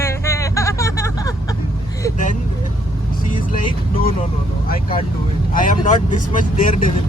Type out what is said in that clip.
Then she is like, "No, no, no, no, I can't do it. I am not this much daredevil."